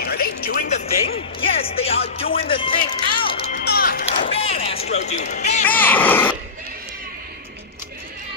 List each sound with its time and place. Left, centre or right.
0.0 s speech: left
2.3 s music: left
3.5 s music: left
5.2 s speech: left
5.7 s speech: centre